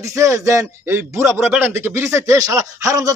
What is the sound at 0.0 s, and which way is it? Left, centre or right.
Speech, right.